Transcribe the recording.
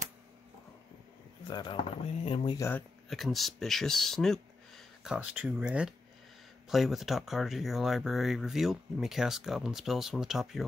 Move that out of my way. And we got a Conspicuous Snoop. Cost 2 red. Play with the top card of your library revealed. You may cast goblin spells from the top of your